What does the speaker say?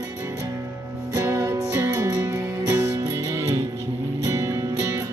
For Tony's making.